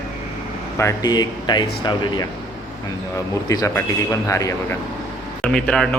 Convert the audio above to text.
पाठी एक टाईल्स लावलेली आहे, म्हणजे मूर्तीच्या पाठी, ती पण भारी आहे बघा. तर मित्रांनो.